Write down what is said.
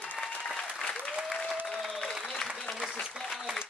Ladies and gentlemen, Mr. Scott Allen.